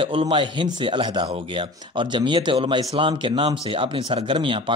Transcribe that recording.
उलमा हिंद से अलहदा हो गया और जमीयत उलमा इस्लाम के नाम से अपनी सरगर्मियाँ।